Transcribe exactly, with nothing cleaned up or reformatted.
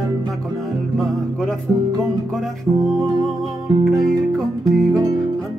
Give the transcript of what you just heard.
Alma con alma, corazón con corazón, reír contigo.